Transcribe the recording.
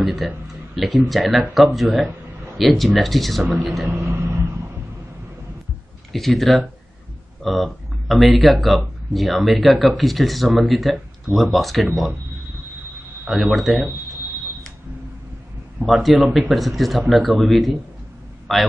है, लेकिन China cup जो है ये जिम्नास्टिक से संबंधित है। इसी तरह अमेरिका कप, जी हाँ, अमेरिका कप किस खेल से संबंधित है? वो है बास्केटबॉल। आगे बढ़ते हैं। भारतीय ओलंपिक परिषद की स्थापना कब हुई थी?